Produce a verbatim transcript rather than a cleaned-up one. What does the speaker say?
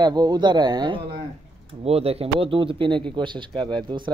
वो उधर है, वो देखें, वो दूध पीने की कोशिश कर रहा है दूसरा।